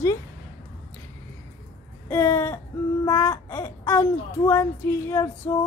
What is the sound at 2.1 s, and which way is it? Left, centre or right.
Speech, centre.